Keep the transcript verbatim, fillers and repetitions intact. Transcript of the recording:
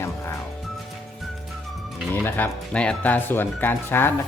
Amp hour นี้นะครับ ในอัตราส่วนการชาร์จนะ